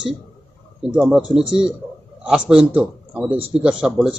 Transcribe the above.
কিন্তু আমরা শুনেছি আজ পর্যন্ত আমাদের স্পিকার সাহেব বলেছেন।